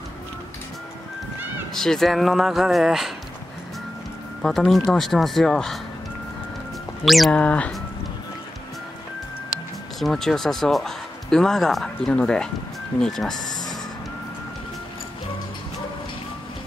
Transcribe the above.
自然の中でバドミントンしてますよ。いいなあ、気持ちよさそう。馬がいるので見に行きます。